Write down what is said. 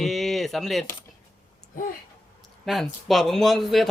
สำเร็จ นั่น ปอกบักม่วงซื่อๆ